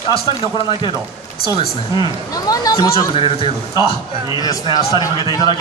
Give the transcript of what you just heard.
明日に残らない程度。そうですね、気持ちよく寝れる程度で。あ、いいですね。明日に向けていただき。